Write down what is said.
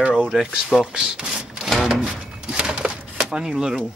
Old Xbox. Funny little